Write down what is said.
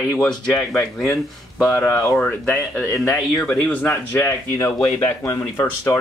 He was jacked back then, but or that in that year, but he was not jacked, you know, way back when he first started.